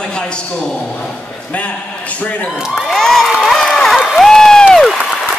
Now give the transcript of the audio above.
High School, Matt Schrader. Yeah, Matt! Woo!